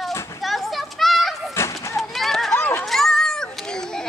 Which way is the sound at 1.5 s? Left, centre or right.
Left.